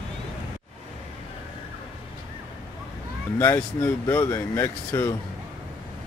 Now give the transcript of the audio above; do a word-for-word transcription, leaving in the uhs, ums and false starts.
A nice new building next to.